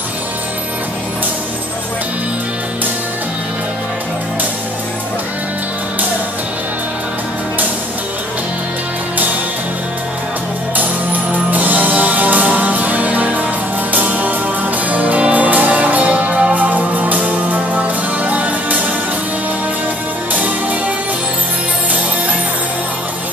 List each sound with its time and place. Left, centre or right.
11.3 s music: right
16.5 s music: right